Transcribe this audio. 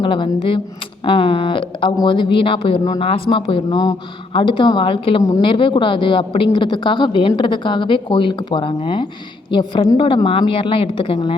வந்து அவங்க வந்து வீணாக போயிடணும், நாசமாக போயிடணும், அடுத்தவன் வாழ்க்கையில் முன்னேறவே கூடாது அப்படிங்கிறதுக்காக வேண்டுறதுக்காகவே கோயிலுக்கு போகிறாங்க. என் ஃப்ரெண்டோட மாமியாரெலாம் எடுத்துக்கோங்களேன்.